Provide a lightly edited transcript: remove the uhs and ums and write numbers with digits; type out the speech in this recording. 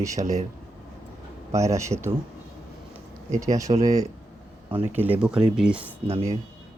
বরিশালের পায়রা সেতু। এটি আসলে অনেকে লেবুখালী ব্রিজ নামে।